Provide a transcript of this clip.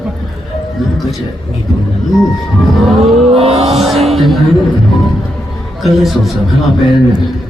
ลูกก็จะมีบุญนะลูก ดังนั้น ก็เลยส่งเสริมให้เราเป็น